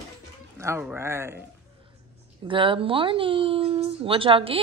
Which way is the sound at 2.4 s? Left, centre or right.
Centre.